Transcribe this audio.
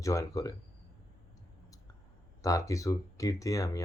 Join করে। তার কিছু কীর্তি আমি।